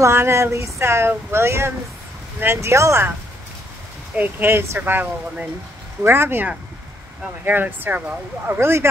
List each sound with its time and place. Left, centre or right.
0.0 s speech: right
4.2 s speech: right
7.4 s speech: right
8.5 s speech: right